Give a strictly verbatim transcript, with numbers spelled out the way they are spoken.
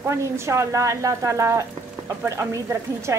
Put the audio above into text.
कोई इंशाअल्लाह अल्लाह ताला पर उम्मीद रखनी चाहिए।